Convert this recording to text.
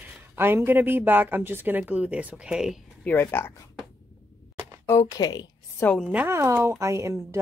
I'm gonna be back. I'm just gonna glue this, okay? Be right back. Okay, so now I am done.